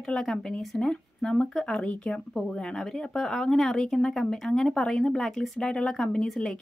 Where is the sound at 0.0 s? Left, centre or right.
Centre.